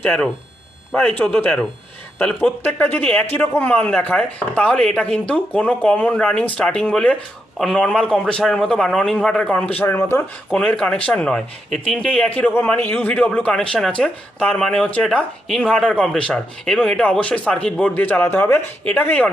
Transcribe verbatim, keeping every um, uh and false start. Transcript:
তেরো বা এই চোদ্দো তেরো। তাহলে প্রত্যেকটা যদি একই রকম মান দেখায়, তাহলে এটা কিন্তু কোনো common running starting বলে নর্মাল কম্প্রেসারের মতো বা নন ইনভার্টার কম্প্রেসারের মতো কোনো এর কানেকশান নয়। এই তিনটেই একই রকম, মানে ইউভিডব্লিউ কানেকশান আছে, তার মানে হচ্ছে এটা ইনভার্টার কম্প্রেসার এবং এটা অবশ্যই সার্কিট বোর্ড দিয়ে চালাতে হবে। এটাকেই।